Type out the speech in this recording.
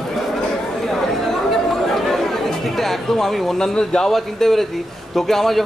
ডিস্ট্রিক্টে একদম আমি অন্যান্য যাওয়া চিনতে পেরেছি তোকে আমার।